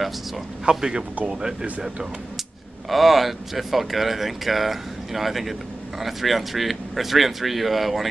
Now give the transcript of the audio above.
As well. How big of a goal that is that, though? Oh, it felt good. I think on a 3-on-3 or 3-on-3, you want to